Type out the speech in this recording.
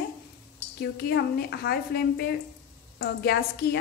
क्योंकि हमने high flame पे गैस किया।